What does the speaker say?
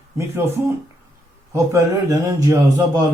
Mikrofon hoparlör denen cihaza bağlı.